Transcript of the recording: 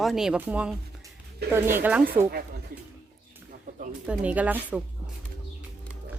อ๋อนี่บักม่วง ตัวนี้กำลังสุก ตัวนี้กำลังสุก